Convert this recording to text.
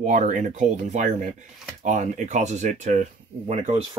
Water in a cold environment, it causes it to, when it goes